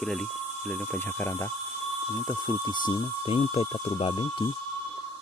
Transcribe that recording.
Aquele ali é um pé de jacarandá. Tem muita fruta em cima. Tem um pé de taturubá bem aqui.